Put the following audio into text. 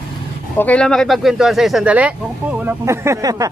Okay lang makipagkwentuhan sa isang dali? Ako po, wala pong problema.